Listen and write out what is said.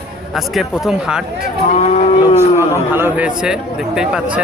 আজকে প্রথম হাট, লোক সমাগম ভালো হয়েছে, দেখতেই পাচ্ছেন।